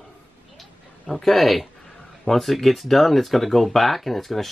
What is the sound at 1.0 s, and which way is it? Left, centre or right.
Speech, centre.